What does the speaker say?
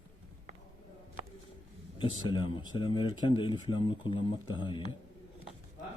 Esselamu. Selam verirken de elif lamlı kullanmak daha iyi.